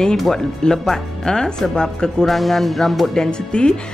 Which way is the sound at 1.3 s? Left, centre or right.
Left.